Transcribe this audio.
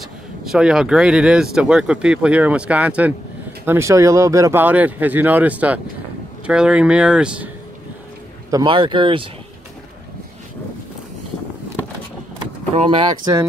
Show you how great it is to work with people here in Wisconsin. Let me show you a little bit about it. As you notice, the trailering mirrors, the markers, chrome accent.